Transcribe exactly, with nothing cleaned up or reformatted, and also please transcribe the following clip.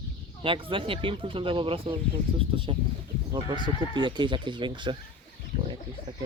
Jak zdechnie pimpuś, no to po prostu, no cóż, to się po prostu kupi jakieś, jakieś większe. Bo jakieś takie.